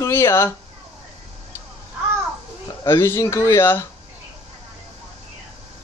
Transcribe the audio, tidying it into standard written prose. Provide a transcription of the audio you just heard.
Korea? Have you seen Korea?